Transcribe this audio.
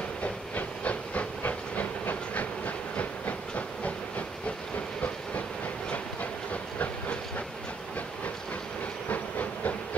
(no speech)